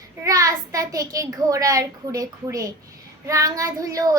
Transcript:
রাস্তা থেকে ঘোড়ার খুঁড়ে খুঁড়ে রাঙা ধুলো।